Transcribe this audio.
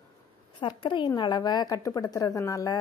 சர்க்கரையின் அளவை கட்டுப்படுத்துறதுனால.